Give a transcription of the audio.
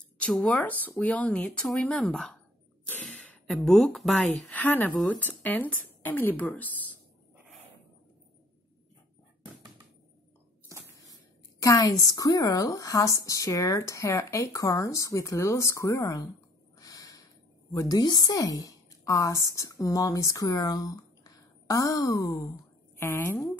Two words we all need to remember. A book by Hannah Wood and Emily Bruce. Kind Squirrel has shared her acorns with Little Squirrel. What do you say? Asked Mommy Squirrel. Oh, and?